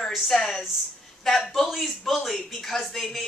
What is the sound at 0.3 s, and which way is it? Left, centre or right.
Speech, centre.